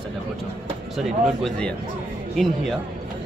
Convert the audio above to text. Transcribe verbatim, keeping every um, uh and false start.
At the bottom, so they do not go there. In here.